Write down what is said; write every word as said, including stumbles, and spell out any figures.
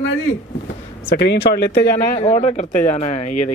ना जी। स्क्रीनशॉट लेते जाना है, ऑर्डर करते जाना है। ये देखिए।